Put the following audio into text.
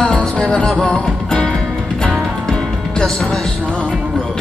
Sweeping up on Desolation Row.